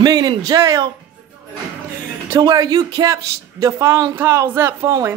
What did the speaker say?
Meaning jail, to where you kept the phone calls up for him.